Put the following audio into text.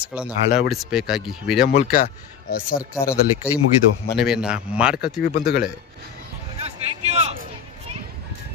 ಗಳನ್ನು ಅಳವಡಿಸಬೇಕಾಗಿ ವಿಡಿಯೋ ಮೂಲಕ ಸರ್ಕಾರದಲ್ಲಿ ಕೈ ಮುಗಿದು ಮನವಿಯನ್ನು ಮಾಡ್ಕೊಳ್ತೀವಿ ಬಂಧುಗಳೇ.